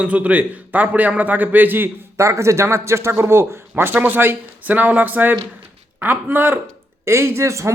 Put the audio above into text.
সূত্রে। তারপরে আমরা তাকে পেয়েছি, তার কাছে জানার চেষ্টা করব। মাস্টারমশাই সেনাউল হক সাহেব, আপনার এই যে